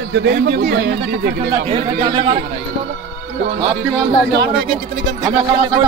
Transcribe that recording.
आपकी कितनी गंदी।